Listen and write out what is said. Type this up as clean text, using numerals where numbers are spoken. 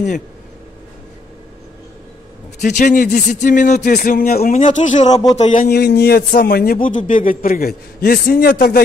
В течение 10 минут, если у меня тоже работа, я не буду бегать, прыгать. Если нет, тогда.